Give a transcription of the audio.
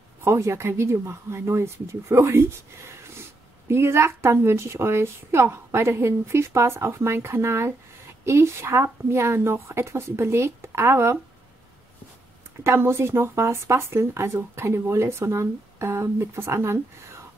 Brauche ich ja kein Video machen, ein neues Video für euch. Wie gesagt, dann wünsche ich euch ja weiterhin viel Spaß auf meinem Kanal. Ich habe mir noch etwas überlegt, aber da muss ich noch was basteln. Also keine Wolle, sondern mit was anderem.